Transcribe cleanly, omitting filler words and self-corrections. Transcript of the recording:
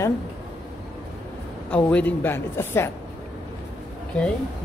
And a wedding band. It's a set. Okay.